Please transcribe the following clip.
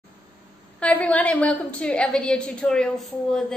Hi everyone, and welcome to our video tutorial for the